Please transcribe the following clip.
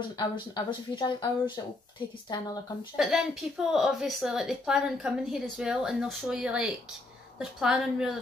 And hours and hours. If you drive hours, it will take us to another country. But then people obviously, like, they plan on coming here as well, and they'll show you like they're planning where they're